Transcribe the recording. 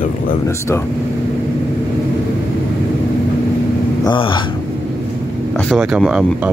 7-Eleven and stuff. I feel like I'm